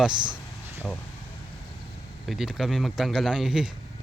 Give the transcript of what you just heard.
Oh. Pwede na kami magtanggal ng ihi.